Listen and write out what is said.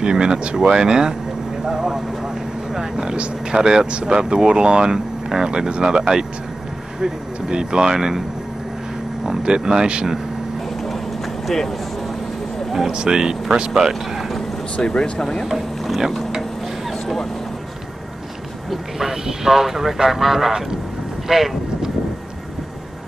Few minutes away now. Notice the cutouts above the waterline. Apparently there's another 8 to be blown in on detonation. It's the press boat. Sea breeze coming in. Yep. Correction. 10.